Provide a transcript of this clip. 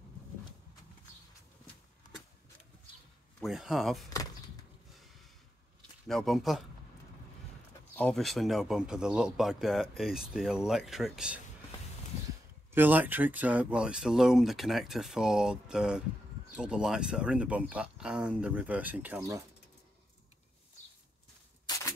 We have no bumper. Obviously no bumper. The little bag there is the electrics. The electrics are, well, it's the loom, the connector for all the lights that are in the bumper and the reversing camera.